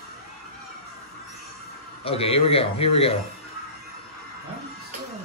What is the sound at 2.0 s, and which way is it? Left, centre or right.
A man's voice, centre.